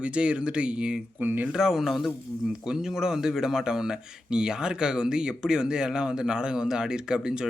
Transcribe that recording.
விஜய் இருந்துட்டு நில்றா, உன்னை வந்து கொஞ்சம் கூட வந்து விட மாட்டான் உன்னை, நீ யாருக்காக வந்து எப்படி வந்து எல்லாம் வந்து நாடகம் வந்து ஆடி இருக்க அப்படின்னு சொல்லி.